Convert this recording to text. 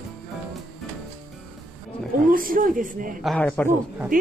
面白いですね。ああ、やっぱりそうです。